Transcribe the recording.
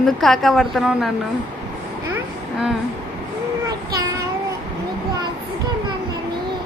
ఎందుకు కాకా పడుతున్నావు నన్ను? ఆ.